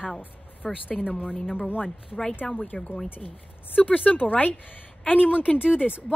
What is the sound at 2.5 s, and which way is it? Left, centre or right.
Speech, left.